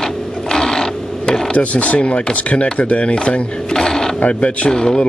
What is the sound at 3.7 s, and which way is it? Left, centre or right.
Mechanisms, centre.